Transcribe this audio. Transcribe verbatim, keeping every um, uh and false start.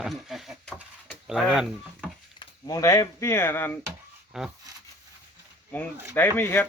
พนักงาน หมองใดพี่นั่น อ่ะ หมองใดไม่เฮ็ด